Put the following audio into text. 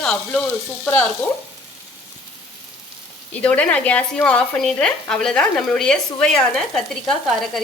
அவ்வளோ சூப்பராக இருக்கும். இதோட நான் கேஸையும் ஆஃப் பண்ணிடுறேன். அவ்வளோதான், நம்மளுடைய சுவையான கத்திரிக்காய் காரக்கறி.